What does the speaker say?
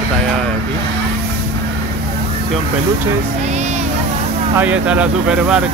Está ya de aquí. Sección peluches. Ahí está la super barca.